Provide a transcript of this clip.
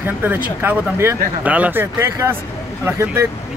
Gente de Chicago también, a la gente de Texas, a la gente.